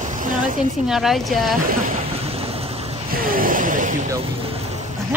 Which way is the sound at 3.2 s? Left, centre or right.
Right.